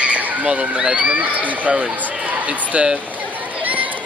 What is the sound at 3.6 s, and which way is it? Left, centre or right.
Chatter, right.